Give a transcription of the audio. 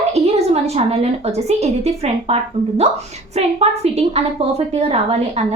ఈ రోజు మన ఛానల్లో వచ్చేసి ఏదైతే ఫ్రంట్ పార్ట్ ఉంటుందో front part fitting అనే పర్ఫెక్ట్గా రావాలి అన్న.